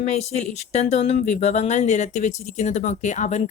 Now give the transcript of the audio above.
മേശയിൽ ഇഷ്ടം തോന്നും വിഭവങ്ങൾ നിരത്തി വെച്ചിരിക്കുന്നതുമൊക്കെ അവൻ.